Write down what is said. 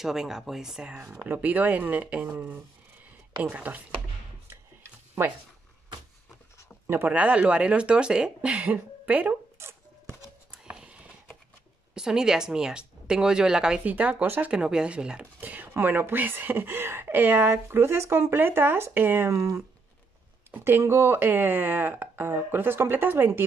Venga, pues lo pido en 14. Bueno, no por nada, lo haré los dos, ¿eh? Pero son ideas mías. Tengo yo en la cabecita cosas que no voy a desvelar. Bueno, pues cruces completas, tengo cruces completas 22.